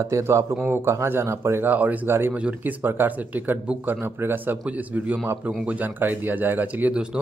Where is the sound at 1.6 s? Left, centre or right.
Right.